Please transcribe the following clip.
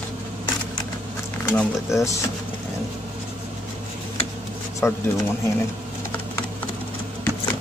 Open them like this, and it's hard to do one-handed.